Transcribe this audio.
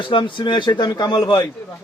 আসলাম সিমের সাথে আমি কামাল ভাই।